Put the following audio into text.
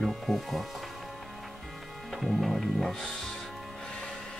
横角止まります。